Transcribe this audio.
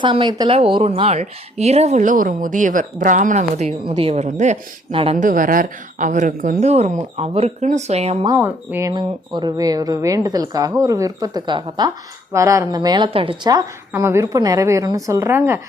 சமயத்தில் ஒரு நாள் இரவில் ஒரு முதியவர், பிராமண முதியவர் வந்து நடந்து வரார். அவருக்கு வந்து அவருக்குன்னு சுயமாக வேணும் ஒரு வேண்டுதலுக்காக, ஒரு விருப்பத்துக்காக தான் வரார். இந்த மேளத்தை அடித்தா நம்ம விருப்பம் நிறைவேறும்னு சொல்கிறாங்க.